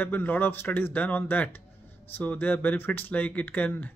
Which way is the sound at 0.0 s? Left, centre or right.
Left.